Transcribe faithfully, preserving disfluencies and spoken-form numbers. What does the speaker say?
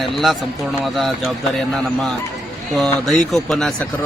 ಎಲ್ಲ ಸಂಪೂರ್ಣವಾದ ಜವಾಬ್ದಾರಿಯನ್ನು ನಮ್ಮ ಆ, ದೈಹಿಕ ಉಪನ್ಯಾಸಕರು.